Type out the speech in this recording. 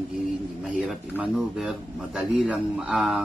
Hindi mahirap i-maneuver, madali lang.